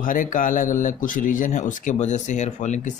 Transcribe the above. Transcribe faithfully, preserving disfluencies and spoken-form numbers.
हर एक का अलग अलग कुछ रीजन है, उसके वजह से हेयर फॉलिंग की।